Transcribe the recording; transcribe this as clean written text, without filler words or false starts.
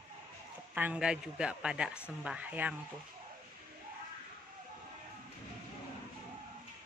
Tetangga juga pada sembahyang tuh.